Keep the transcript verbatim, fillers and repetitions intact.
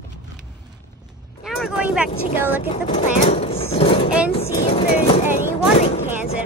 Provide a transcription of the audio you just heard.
Now we're going back to go look at the plants and see if there's any watering cans in.